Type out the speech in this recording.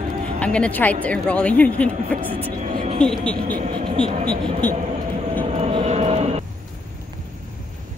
I'm gonna try to enroll in your university.